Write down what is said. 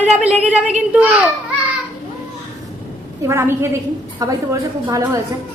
যাবে, লেগে যাবে কিন্তু। এবার আমি খেয়ে দেখি, সবাই তো বলেছে খুব ভালো হয়েছে।